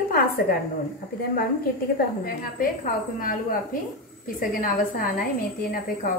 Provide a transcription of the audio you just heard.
පාස්ස ගන්න ඕනේ. අපි දැන් බලමු කිරි ටික පැහුණා. දැන් අපේ කව්පි මාළුව අපි පිසගෙන අවසానයි. මේ තියෙන අපේ.